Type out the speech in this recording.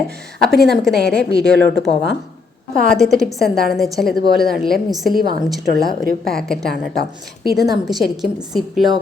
അപ്പോൾ ഇനി നമുക്ക് നേരെ വീഡിയോയിലോട്ട് പോവാം. അപ്പോൾ ആദ്യത്തെ ടിപ്സ് എന്താണെന്ന് വെച്ചാൽ ഇതുപോലെ നല്ല മ്യൂസ്ലി വാങ്ങിച്ചിട്ടുള്ള ഒരു പാക്കറ്റാണ് കേട്ടോ. അപ്പോൾ ഇത് നമുക്ക് ശരിക്കും സിപ്പ്.